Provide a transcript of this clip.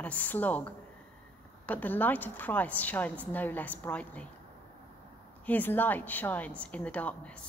And a slog, but the light of Christ shines no less brightly. His light shines in the darkness.